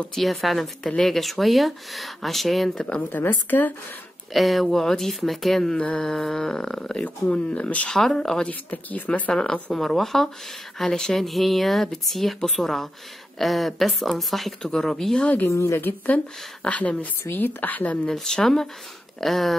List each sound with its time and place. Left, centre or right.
0.1 s speech: centre
3.0 s speech: left
4.3 s speech: centre
5.8 s a woman's voice: centre
6.0 s speech: centre
7.9 s speech: centre
8.5 s speech: left
9.3 s speech: centre
15.5 s a woman's voice: left
16.6 s a woman's voice: left
17.3 s speech: left
18.0 s speech: centre